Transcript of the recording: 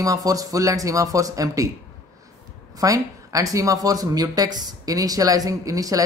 Semaphores full and semaphores empty. Fine. And semaphores mutex initializing